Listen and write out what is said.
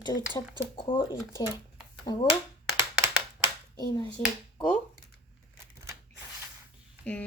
찹초코 이렇게 하고 이 맛이 있고.